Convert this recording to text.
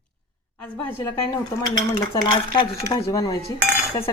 आज भाजीला काय नव्हतं म्हणलं, म्हणलं चला आज काजूची भाजी बनवायची. त्यासाठी.